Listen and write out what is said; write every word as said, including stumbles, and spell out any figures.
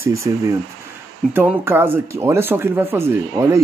Esse evento. Então, no caso aqui, olha só o que ele vai fazer. Olha aí.